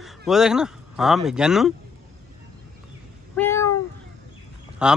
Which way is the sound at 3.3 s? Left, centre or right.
Centre.